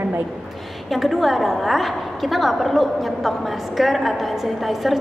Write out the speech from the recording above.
Baik. Yang kedua adalah kita nggak perlu nyetok masker atau hand sanitizer.